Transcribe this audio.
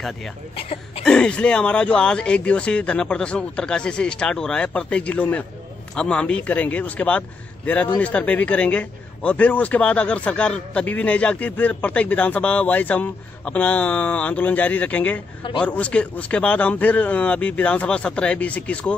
दिखा दिया। इसलिए हमारा जो आज एक दिवसीय धरना प्रदर्शन उत्तरकाशी से स्टार्ट हो रहा है, प्रत्येक जिलों में हम भी करेंगे, उसके बाद देहरादून स्तर पे भी करेंगे और फिर उसके बाद अगर सरकार तभी भी नहीं जागती फिर प्रत्येक विधानसभा वाइज हम अपना आंदोलन जारी रखेंगे। और उसके बाद हम फिर अभी विधानसभा सत्र है 20-21 को।